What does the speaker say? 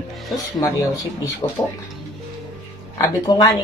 Sus, Maria Joseph, Diyos ko po. Sabi ko nga ni,